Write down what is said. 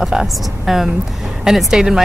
Belfast. And it stayed in my